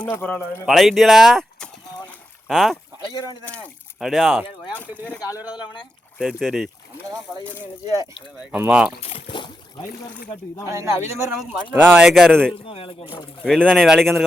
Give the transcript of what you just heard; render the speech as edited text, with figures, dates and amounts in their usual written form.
பழகிட்டீங்களா? ஆ, அப்படியா? சரி சரி. அம்மா அதான் வயக்காருது. வெளி தானே வேலைக்கு வந்திருக்க.